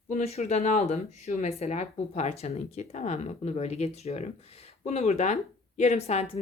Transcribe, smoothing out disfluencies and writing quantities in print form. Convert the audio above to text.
Bunu şuradan aldım. Şu mesela bu parçanınki, tamam mı? Bunu böyle getiriyorum. Bunu buradan yarım santim.